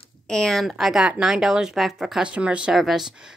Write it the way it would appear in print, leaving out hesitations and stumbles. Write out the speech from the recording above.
And I got $9 back for customer service.